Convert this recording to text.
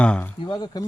ಇವಾಗ ಕಮ್ಮಿ.